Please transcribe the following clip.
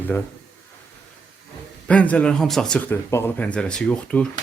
Pəncərələr hamısı açıqdır, bağlı pəncərəsi yoxdur.